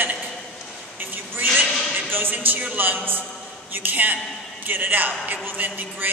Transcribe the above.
If you breathe it, it goes into your lungs. You can't get it out. It will then degrade.